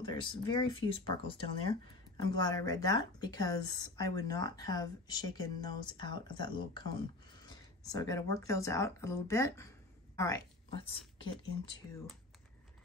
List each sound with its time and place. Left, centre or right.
0.0 s speech: centre